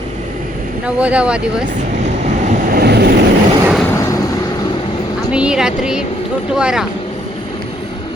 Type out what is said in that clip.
90वा दिवस. आम्ही रात्री ठोठवारा.